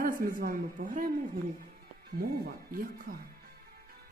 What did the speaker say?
Зараз ми з вами пограємо в гру "Мова яка?".